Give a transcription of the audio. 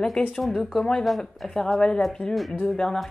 La question de comment il va faire avaler la pilule de Bernard.